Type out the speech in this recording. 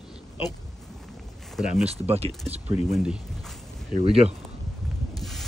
Oh, but I missed the bucket. It's pretty windy. Here we go.